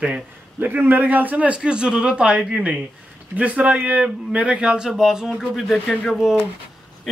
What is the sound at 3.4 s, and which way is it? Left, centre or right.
A man's voice, right.